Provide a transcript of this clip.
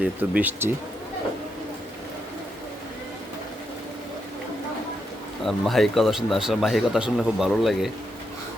যেহেতু বৃষ্টি। আর মাহি কথা শুনতে, আসলে মাহি কথা শুনলে খুব ভালো লাগে।